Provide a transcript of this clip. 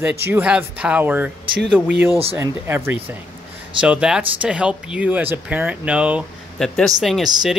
That you have power to the wheels and everything. So that's to help you as a parent know that this thing is sitting.